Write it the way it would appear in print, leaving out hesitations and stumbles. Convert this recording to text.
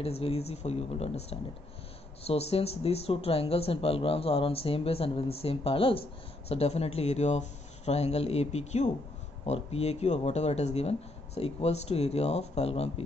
It is very easy for you to understand it. So since these two triangles and parallelograms are on same base and within same parallels, so definitely area of triangle APQ or PAQ or whatever it is given, so equals to area of parallelogram